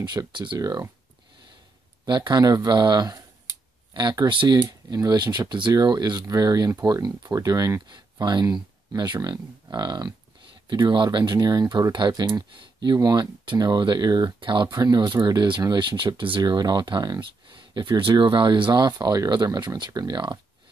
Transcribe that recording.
To zero. That kind of accuracy in relationship to zero is very important for doing fine measurement. If you do a lot of engineering, prototyping, you want to know that your caliper knows where it is in relationship to zero at all times. If your zero value is off, all your other measurements are going to be off.